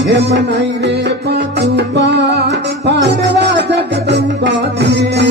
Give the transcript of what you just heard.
हे मनाई रे पांचू पांडवा जगदम्बा।